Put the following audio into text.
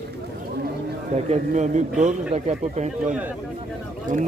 Esse aqui é do meu amigo Douglas, daqui a pouco a gente vai. Vamos.